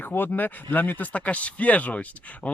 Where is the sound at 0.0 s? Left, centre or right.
Left.